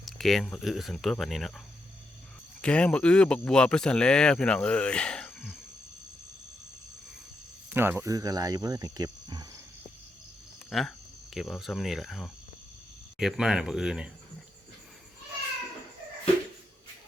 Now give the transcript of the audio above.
แกงบักอื้อสันตัวบัดนี้เนาะ แกงบักอื้อบักบัวไปสั่นแล้วพี่น้องเอ้ย ยอดบักอื้อกะหลายอยู่เบิดนี่เก็บ อะ เก็บเอาส่ำนี้แหละเฮา เก็บมาเนี่ยบักอื้อนี่